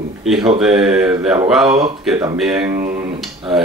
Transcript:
Hijo de abogados que también